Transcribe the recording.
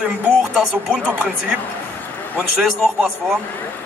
Dem Buch Das Ubuntu-Prinzip und ich lese noch was vor.